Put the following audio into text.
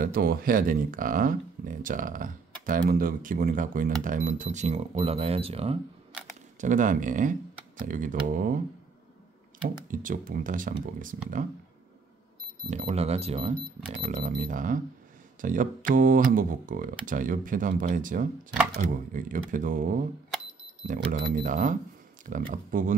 또 해야 되니까. 네, 자, 다이아몬드 기본이 갖고 있는 다이아몬드 특징이 올라가야죠. 자, 그 다음에 자, 여기도 이쪽 부분 다시 한번 보겠습니다. 네, 올라가죠. 네, 올라갑니다. 자, 옆도 한번 볼고요. 자, 옆에도 한번 봐야죠. 자, 아이고, 여기 옆에도 네, 올라갑니다. 그 다음에 앞부분.